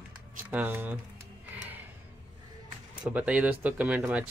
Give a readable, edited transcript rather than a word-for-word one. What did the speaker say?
हाँ तो बताइए दोस्तों कमेंट में।